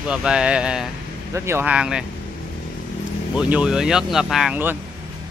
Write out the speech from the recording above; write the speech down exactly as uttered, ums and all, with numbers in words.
Vừa về rất nhiều hàng này, bụi nhùi bụi nhớt ngập hàng luôn.